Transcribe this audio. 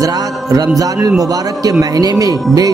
रमज़ानुल मुबारक के महीने में।